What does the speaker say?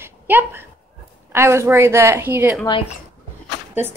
Yep. I was worried that he didn't like this.